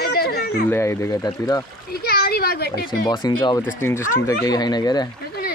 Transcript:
डुल्दै आइदिएको यतातिर एकछिन बसिन्छ। अब त्यस्तो इन्ट्रेस्टिङ त केही छैन के अरे।